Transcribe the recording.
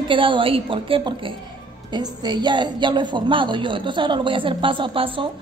Quedado ahí, ¿por qué? Porque ya lo he formado yo. Entonces ahora lo voy a hacer paso a paso.